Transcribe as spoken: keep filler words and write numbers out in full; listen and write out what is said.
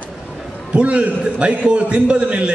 புல் வைக்கோல் தின்பதும் இல்லை.